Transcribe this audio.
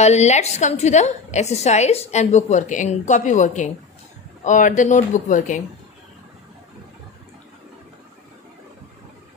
Let's come to the exercise and book working, copy working or the notebook working.